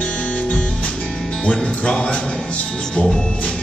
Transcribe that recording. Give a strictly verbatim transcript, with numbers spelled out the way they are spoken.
When Christ was born.